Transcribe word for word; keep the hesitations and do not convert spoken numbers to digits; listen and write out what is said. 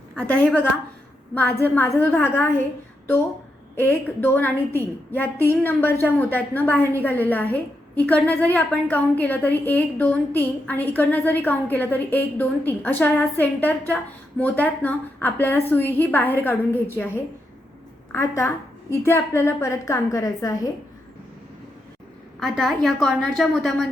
आता हे बघा, माझं माझा जो धागा आहे तो एक, दोन आणि तीन या तीन नंबरच्या मोत्यातनं बाहेर निघालेला आहे. इकडनं जरी आपण काउंट केलं तरी एक, दोन, तीन आणि इकडनं जरी काउंट केलं तरी एक, दोन, तीन अशा ह्या सेंटरच्या मोत्यातनं आपल्याला सुई ही बाहेर काढून घ्यायची आहे. आता इथे आपल्याला परत काम करायचं आहे. आता या कॉर्नरच्या मोत्यामध्ये.